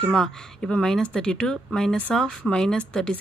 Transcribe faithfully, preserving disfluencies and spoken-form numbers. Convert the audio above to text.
ஓகேமா இப்போ minus thirty two minus of minus thirty.